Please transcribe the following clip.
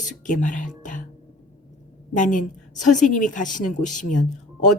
우습게 말하였다. 나는 선생님이 가시는 곳이면